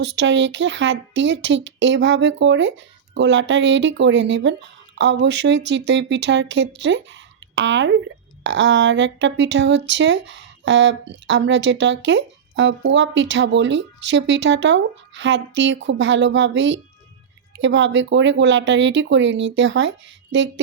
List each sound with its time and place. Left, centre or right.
0.2 s speech: right